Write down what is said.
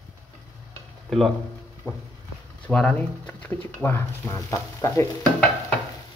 Delok. Wah, suarane cek cek cek. Wah, mantap. Kak sik.